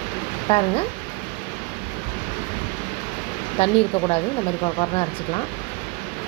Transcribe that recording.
பாருங்கள், தண்ணி இருக்கக்கூடாது. இந்த மாதிரி கொர கொரன்னு அரைச்சிக்கலாம்.